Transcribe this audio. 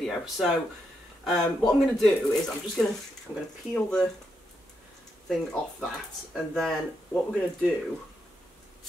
So what I'm going to do is I'm going to peel the thing off that, and then what we're going to do